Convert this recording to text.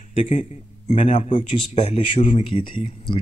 देखें, मैंने आपको एक चीज़ पहले शुरू में की थी।